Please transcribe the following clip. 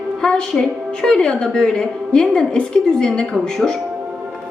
Her şey şöyle ya da böyle yeniden eski düzenine kavuşur.